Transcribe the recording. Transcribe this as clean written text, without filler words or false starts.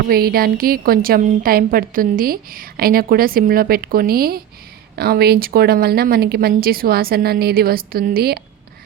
వేయడానికి కొంచెం టైం పడుతుంది, అయినా కూడా సిమ్లో పెట్టుకొని వేయించుకోవడం వలన మనకి మంచి సువాసన అనేది వస్తుంది.